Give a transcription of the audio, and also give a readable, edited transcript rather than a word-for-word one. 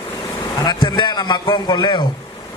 Anatembea na magongo leo.